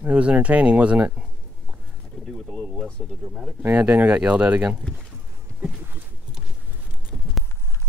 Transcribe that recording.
It was entertaining, wasn't it? I could do with a little less of the dramatics. Yeah, Daniel got yelled at again.